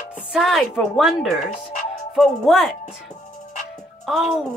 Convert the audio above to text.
Sighed for wonders. For what? All.